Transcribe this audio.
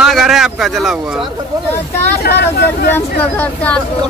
कहाँ घर है आपका जला हुआ? चार घर।